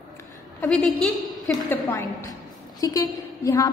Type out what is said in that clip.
अभी देखिए fifth point, ठीक है, यहाँ।